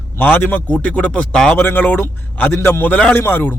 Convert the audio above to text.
മാധ്യമ കൂട്ടിക്കൊടുപ്പ് സ്ഥാപനങ്ങളോടും അതിന്റെ മുതലാളിമാരോടും.